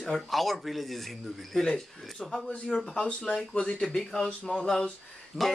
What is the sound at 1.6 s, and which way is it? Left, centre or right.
Speech, centre.